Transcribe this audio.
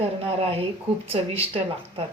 करणार आहे, खूप चविष्ट लागतात.